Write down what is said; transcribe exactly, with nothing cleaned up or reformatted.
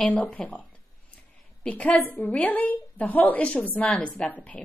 Ein lo perot. Because really, the whole issue of Zman is about the.